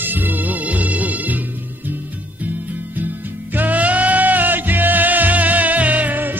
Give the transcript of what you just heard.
Calles.